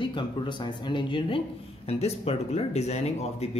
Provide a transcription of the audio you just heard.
Computer Science and Engineering, and this particular designing of the